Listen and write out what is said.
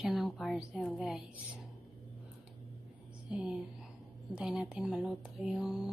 Siya ng parcel, guys. So, hintayin natin maluto yung